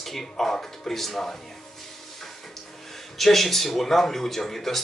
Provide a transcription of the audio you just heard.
Акт признания. Чаще всего нам, людям, недостаточно.